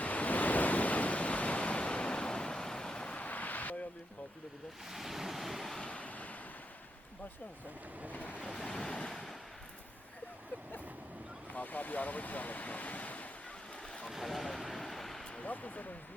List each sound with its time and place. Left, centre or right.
0.0 s waves: left
3.2 s a sound: left
4.9 s waves: centre
6.0 s waves: left
8.1 s waves: left
8.7 s waves: centre
11.5 s speech: left
14.1 s a sound: centre
15.4 s speech: left